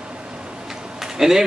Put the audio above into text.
And they